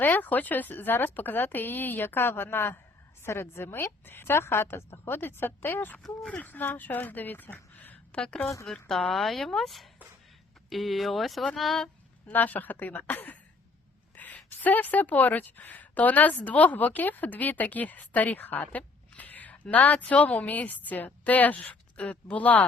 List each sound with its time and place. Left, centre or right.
0.0 s a woman's voice: left
8.1 s a woman's voice: centre
9.1 s speech: centre
12.3 s a woman's voice: left